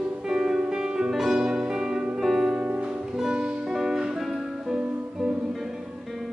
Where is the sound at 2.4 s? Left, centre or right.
Centre.